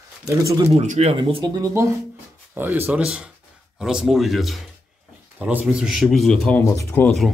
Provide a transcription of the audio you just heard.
ეგრეთ წოდებული ჭკვიანი მოწყობილობა, აი ეს არის რაც მოვიგეთ. რაც პრინციპში შეგვიძლია თამამად ვთქვათ, რომ.